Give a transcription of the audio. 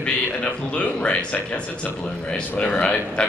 Be in a balloon race. I guess it's a balloon race, whatever. I